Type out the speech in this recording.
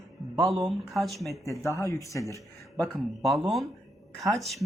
Balon kaç metre daha yükselir? Bakın balon kaç